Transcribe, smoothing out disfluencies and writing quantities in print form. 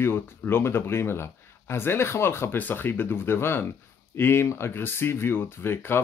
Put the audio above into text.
לא מדברים אליו. אז אין לך מה לחפש, אחי, בדובדבן, עם אגרסיביות וקרב.